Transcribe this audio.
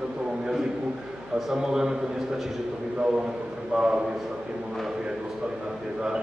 Svetovom jazyku. Ale samozrejme to nestačí, že to vybavujeme, to treba, aby sa tie monografie aj dostali na tie zahraničné.